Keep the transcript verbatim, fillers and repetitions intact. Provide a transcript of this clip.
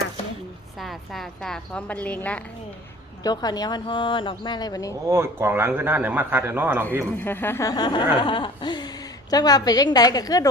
ซาซาซาพร้อมบรรเลงละ โจ๊กข้าวเหนียวฮ้อนๆออกมาเลยวันนี้ โอ้ยกล่องหลังขึ้นนั่นเนี่ยมาคัดเนี่ยเนาะน้องพิมพ์ จังว่าไปจังใดก็คือ